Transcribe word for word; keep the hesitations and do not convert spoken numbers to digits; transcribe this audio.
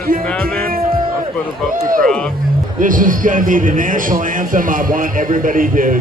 Nevin, I put above the crowd. This is going to be the national anthem. I want everybody to.